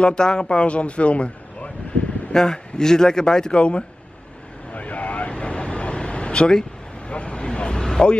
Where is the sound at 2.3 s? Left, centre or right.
Left.